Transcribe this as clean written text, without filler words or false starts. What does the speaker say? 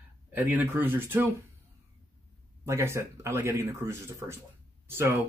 Eddie and the Cruisers 2. Like I said, I like Eddie and the Cruisers, the first one. So,